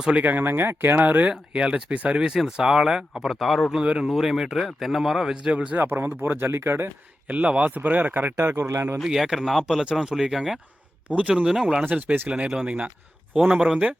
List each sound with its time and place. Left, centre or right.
0.2 s speech: right
1.3 s speech: centre
3.7 s speech: centre
5.3 s speech: centre
5.7 s speech: right
7.3 s speech: right
8.4 s speech: right
8.7 s speech: right
9.0 s speech: centre
11.1 s speech: right
11.4 s speech: centre
11.9 s speech: right